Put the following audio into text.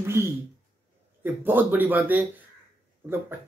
ये बहुत बड़ी बात है। मतलब।